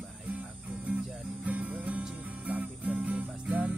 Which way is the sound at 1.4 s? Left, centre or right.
Right.